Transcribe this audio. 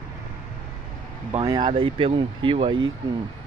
Banhada aí pelo um rio aí com